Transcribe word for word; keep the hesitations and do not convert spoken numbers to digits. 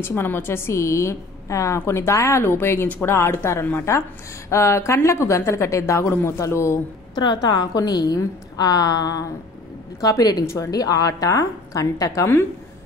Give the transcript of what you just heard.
మనం వచ్చేసి కొన్ని దాయాలు ఉపయోగించి కూడా ఆడుతారనమాట. కండ్లకు గంతలు కట్టే దాగుడు మూతలు. తర్వాత కొన్ని కాపీ రైటింగ్ చూడండి. ఆట, కంటకం.